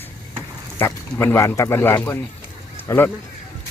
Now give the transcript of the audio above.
ตับมันหวานตับมันหวาน เอารส